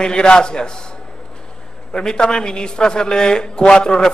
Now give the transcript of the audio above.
Mil gracias. Permítame, ministro, hacerle cuatro